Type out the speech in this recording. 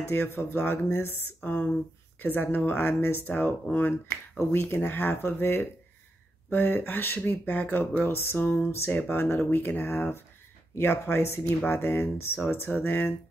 Idea for Vlogmas, because I know I missed out on a week and a half of it, but I should be back up real soon, say about another week and a half. Y'all probably see me by then. So until then,